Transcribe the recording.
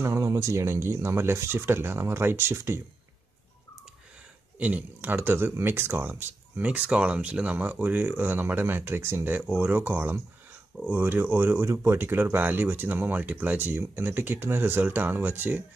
ആണ് നമ്മൾ ചെയ്യണമെങ്കിൽ നമ്മൾ ലെഫ്റ്റ് ഷിഫ്റ്റ് അല്ല, നമ്മൾ റൈറ്റ് ഷിഫ്റ്റ് ചെയ്യും. ഇനി അടുത്തത് mix columns. Mix കോളംസിൽ നമ്മൾ നമ്മുടെ മാട്രിക്സിന്റെ ഓരോ കോളം ഒരു പെർട്ടിക്കുലർ വാല്യൂ വെച്ച് നമ്മൾ മൾട്ടിപ്ലൈ ചെയ്യും. എന്നിട്ട് കിട്ടുന്ന റിസൾട്ടാണ് വെച്ച്.